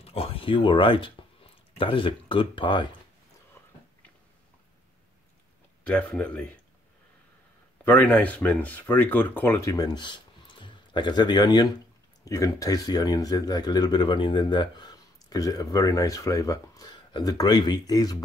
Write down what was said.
Oh, you were right. That is a good pie. Definitely. Very nice mince. Very good quality mince. Like I said, the onion, you can taste the onions, in, like a little bit of onion in there. Gives it a very nice flavour. And the gravy is